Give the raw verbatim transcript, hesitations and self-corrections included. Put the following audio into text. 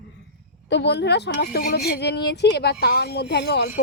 তো বন্ধুরা, সমস্তগুলো ভেজে নিয়েছি। এবার তাওয়ার মধ্যে আমি অল্প